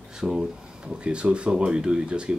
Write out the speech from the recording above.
So okay, so what we do is just give